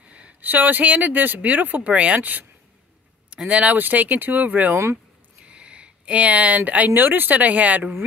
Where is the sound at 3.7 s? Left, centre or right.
Right.